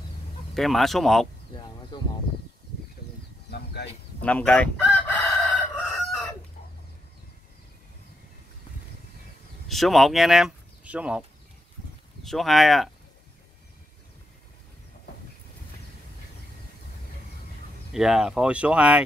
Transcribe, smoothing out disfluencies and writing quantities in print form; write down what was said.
Cái mã số 1. Dạ, mã số 1. 5 cây. 5 cây. Số 1 nha anh em, số 1. Số 2 ạ. Dạ, phôi số 2.